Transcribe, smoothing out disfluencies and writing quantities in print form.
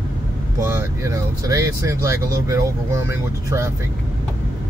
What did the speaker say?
But, you know, today it seems like a little bit overwhelming with the traffic.